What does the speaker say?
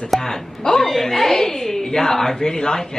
A 10. Oh, really? Yeah, I really like it.